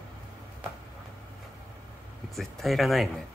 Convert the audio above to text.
絶対いらないよね。